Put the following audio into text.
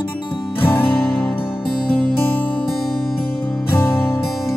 (no speech)